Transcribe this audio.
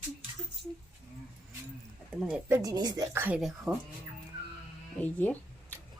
তোমাদের একটা জিনিস দেখাই, দেখো এই যে।